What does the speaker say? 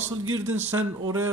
Nasıl girdin sen oraya?